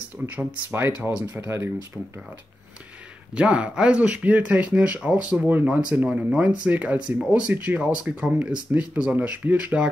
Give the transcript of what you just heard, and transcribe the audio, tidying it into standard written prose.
Und schon 2000 Verteidigungspunkte hat. Ja, also spieltechnisch auch sowohl 1999, als sie im OCG rausgekommen ist, nicht besonders spielstark.